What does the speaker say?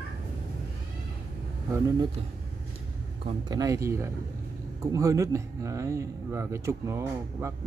Hơi nứt nứt rồi. Còn cái này thì lại cũng hơi nứt này. Đấy, và cái trục nó các bác.